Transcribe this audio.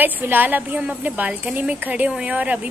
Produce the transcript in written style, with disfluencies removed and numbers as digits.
फिलहाल अभी हम अपने बालकनी में खड़े हुए हैं और अभी।